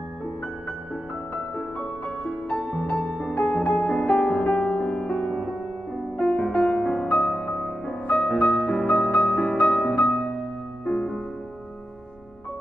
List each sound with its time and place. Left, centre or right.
1.6 s music: centre